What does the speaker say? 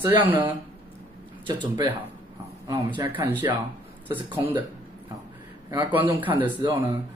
这样呢就准备好。好，那我们现在看一下哦，这是空的，好，然后观众看的时候呢，